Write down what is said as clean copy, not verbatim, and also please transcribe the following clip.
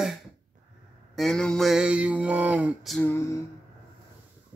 Any way you want to.